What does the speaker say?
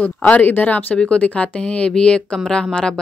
और इधर आप सभी को दिखाते हैं, ये भी एक कमरा हमारा।